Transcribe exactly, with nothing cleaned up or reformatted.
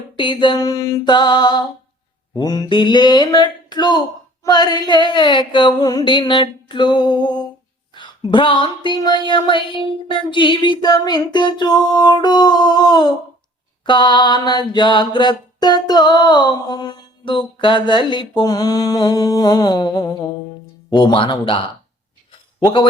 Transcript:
ఇదంతా ఉండి లేనట్లు మరి లేక ఉండినట్లు భ్రాంతిమయమైన జీవితమింత చూడు, కాన జాగ్రత్తతో ముందు కదలి పొమ్ము. ఓ మానవుడా, ఒక.